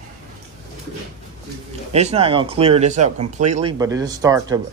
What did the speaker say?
It's not going to clear this up completely, but it'll start to